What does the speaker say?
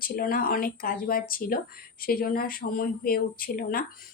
ছিল না, অনেক কাজ বাজ ছিল, সেজন্য আর সময় হয়ে উঠছিল না।